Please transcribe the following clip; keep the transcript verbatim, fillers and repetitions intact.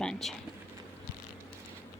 Bence.